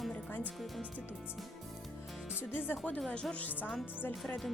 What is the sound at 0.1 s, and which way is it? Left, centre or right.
Music, left.